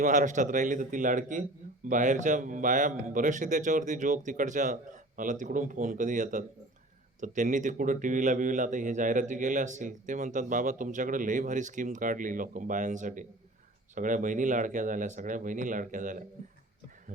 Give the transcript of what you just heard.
महाराष्ट्रात राहिली तर ती लाडकी बाहेरच्या बाया बरेचसे त्याच्यावरती जोक तिकडच्या, मला तिकडून फोन कधी येतात, तर त्यांनी ते कुठं टीव्हीला बिवीला आता हे जाहिराती केल्या असतील, ते म्हणतात बाबा तुमच्याकडे लई भारी स्कीम काढली लोक बायांसाठी, सगळ्या बहिणी लाडक्या झाल्या, सगळ्या बहिणी लाडक्या झाल्या.